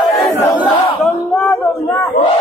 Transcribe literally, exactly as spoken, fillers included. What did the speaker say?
దొంగ దొంగ.